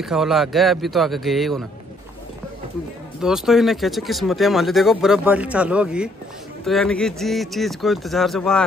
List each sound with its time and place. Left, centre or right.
0.0 s speech: centre
3.2 s speech: centre